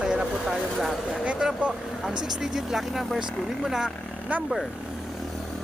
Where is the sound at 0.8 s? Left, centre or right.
Centre.